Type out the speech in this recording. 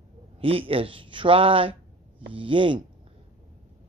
He is trying.